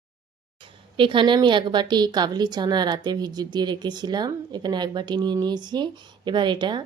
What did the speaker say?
এখানে আমি এক বাটি কাবলি চানা রাতে ভিজিয়ে দিয়ে রেখেছিলাম, এখানে এক বাটি নিয়ে নিয়েছি। এবার এটা